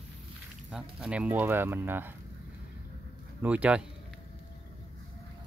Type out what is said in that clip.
Đó, anh em mua về mình nuôi chơi.